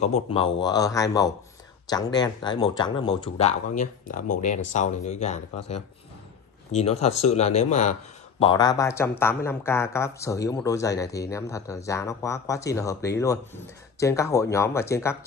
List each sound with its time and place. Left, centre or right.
0.0 s speech: centre
6.7 s speech: centre